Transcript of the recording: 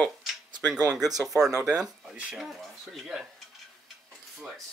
It's been going good so far, no, Dan? Are these ShamWows? Pretty good. Flex.